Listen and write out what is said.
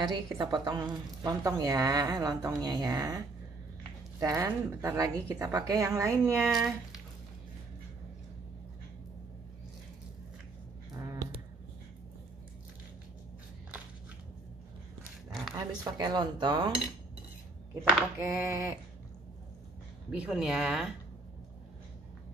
Mari kita potong lontong ya, lontongnya ya. Dan bentar lagi kita pakai yang lainnya. Nah, habis pakai lontong, kita pakai bihun ya.